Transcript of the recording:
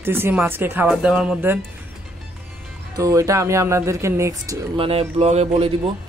মাছকে খাবার দেওয়ার মধ্যে। তো এটা আমি আপনাদেরকে নেক্সট মানে ব্লগে বলে দিব।